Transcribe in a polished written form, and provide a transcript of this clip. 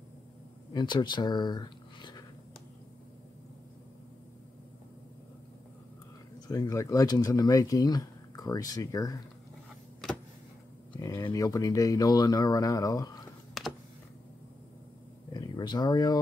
Inserts are things like Legends in the Making, Corey Seager, and the opening day Nolan Arenado, Eddie Rosario.